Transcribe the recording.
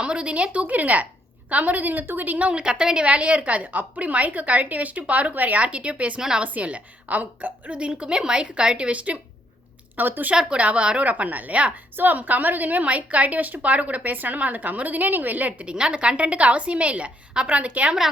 கமருதீனே தூக்கிடுங்க. கமருதீன் தூக்கிட்டிங்கன்னா உங்களுக்கு கத்த வேண்டிய வேலையே இருக்காது. அப்படி மைக்கை கழட்டி வச்சுட்டு பாருக்கு வேறு யார்கிட்டயும் பேசணும்னு அவசியம் இல்லை. அவங்க கமருதீனுக்குமே மைக்கு கழட்டி வச்சுட்டு அவள் துஷார் கூட அவள் அரோரா பண்ணா இல்லையா? ஸோ கமருதீனுமே மைக் கழட்டி வச்சுட்டு பாரு கூட பேசுறானுமா, அந்த கமருதீனே நீங்கள் வெளில எடுத்துட்டிங்கன்னா அந்த கண்டென்ட்டுக்கு அவசியமே இல்லை. அப்புறம் அந்த கேமரா.